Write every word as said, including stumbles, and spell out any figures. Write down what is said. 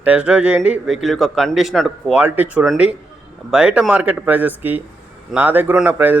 Test drive చేయండి. Vehicle యొక్క condition and quality చూడండి. బయట మార్కెట్ ప్రైజెస్కి నా దగ్గర ఉన్న ప్రైజెస్.